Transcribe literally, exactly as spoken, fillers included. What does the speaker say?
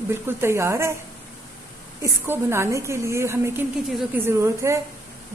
बिल्कुल तैयार है। इसको बनाने के लिए हमें किन किन चीज़ों की ज़रूरत है?